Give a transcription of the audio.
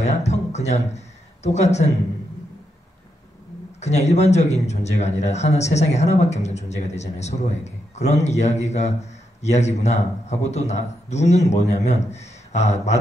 그냥 똑같은 그냥 일반적인 존재가 아니라 세상에 하나밖에 없는 존재가 되잖아요. 서로에게. 그런 이야기구나 하고 또 눈은 뭐냐면 아,